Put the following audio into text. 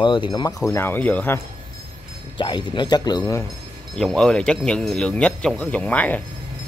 Ơ thì nó mất hồi nào bây giờ ha. Chạy thì nó chất lượng, dòng ơ là chất lượng nhất trong các dòng máy rồi.